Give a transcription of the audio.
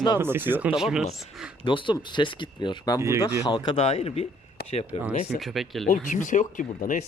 Anlatıyor, tamam mı? Dostum, ses gitmiyor. Ben burada Gidiyor, gidiyor. Halka dair bir şey yapıyorum. Neyse. Anasını, köpek geliyor. Oğlum, kimse yok ki burada. Neyse.